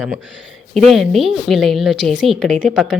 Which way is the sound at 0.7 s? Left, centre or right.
Centre.